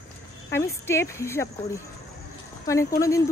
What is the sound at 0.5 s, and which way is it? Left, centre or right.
Speech, centre.